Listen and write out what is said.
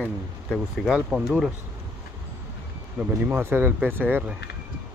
En Tegucigalpa, Honduras. Nos venimos a hacer el PCR.